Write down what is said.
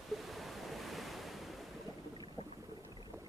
(no speech)